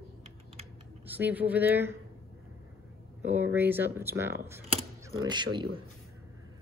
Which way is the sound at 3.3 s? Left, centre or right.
Centre.